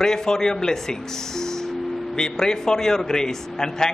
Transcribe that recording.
Pray for your blessings. We pray for your grace and thank.